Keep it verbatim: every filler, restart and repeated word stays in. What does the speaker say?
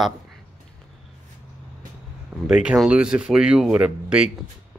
They can lose it for you with a big.